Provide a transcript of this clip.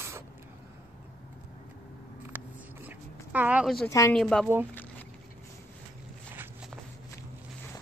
Oh, that was a tiny bubble.